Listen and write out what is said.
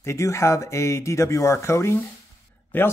They do have a DWR coating. They also